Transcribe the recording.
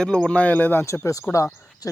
ఉన్నాయా లేదా అని చెప్పేసి కూడా.